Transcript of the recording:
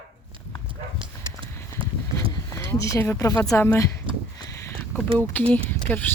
Dzisiaj wyprowadzamy kobyłki. Pierwszy.